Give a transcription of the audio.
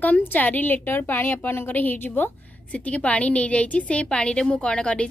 କମ୍ 4 litre ପାଣି ଆପଣଙ୍କର ହେଇଯିବ, ସେତିକି ପାଣି ନେଇଯାଇଛି। ସେଇ ପାଣିରେ ମୁଁ କ'ଣ କରିଛି?